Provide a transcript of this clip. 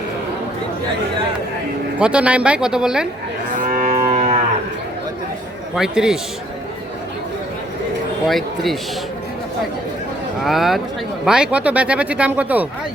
কত নাইম ভাই, কত বললেন? 35। 35। আর ভাই কত বেচাবেচি দাম কত?